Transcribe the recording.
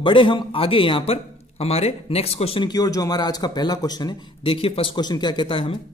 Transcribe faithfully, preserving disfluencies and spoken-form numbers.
बढ़े हम आगे यहाँ पर हमारे नेक्स्ट क्वेश्चन की ओर, जो हमारा आज का पहला क्वेश्चन है। देखिए फर्स्ट क्वेश्चन क्या कहता है हमें।